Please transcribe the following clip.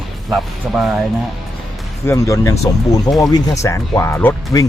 หลับสบายนะฮะ เครื่องยนต์ยังสมบูรณ์เพราะว่าวิ่งแค่แสนกว่ารถวิ่ง